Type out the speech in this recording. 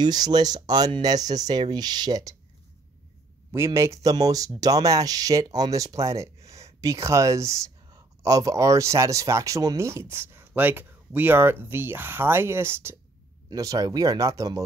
Useless, unnecessary shit. We make the most dumbass shit on this planet because of our satisfactual needs. Like, we are the highest... No, sorry, we are not the most.